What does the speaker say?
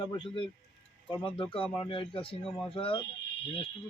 পরিষদের কর্মাধ্যক্ষ মাননীয় রীতা সিংহ মহাশয়, দীনেশ টুডু।